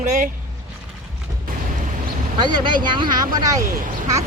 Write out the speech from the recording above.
เลย เขาอยากได้หยังหาบ่ได้หา